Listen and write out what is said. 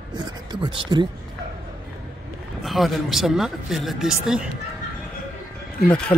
إذا تبغى تشتري. هذا المسمى فيلا ديستي، المدخل.